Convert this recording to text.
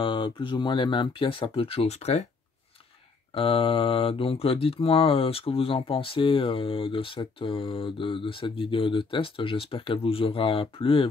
Plus ou moins les mêmes pièces à peu de choses près. Donc dites-moi ce que vous en pensez de cette vidéo de test. J'espère qu'elle vous aura plu et